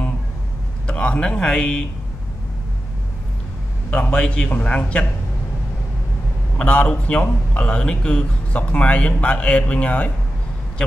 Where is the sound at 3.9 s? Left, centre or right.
Left.